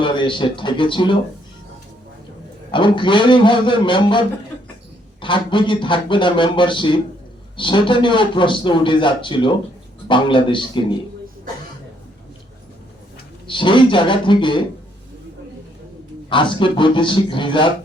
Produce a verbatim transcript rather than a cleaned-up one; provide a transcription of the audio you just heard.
এসে ঠেকেছিল এবং ক্লিয়ারিং হাউসের মেম্বার থাকবে কি থাকবে না মেম্বারশিপ, সেটা নিয়েও প্রশ্ন উঠে যাচ্ছিল বাংলাদেশকে নিয়ে। সেই জায়গা থেকে আজকে বৈদেশিক রিজার্ভ।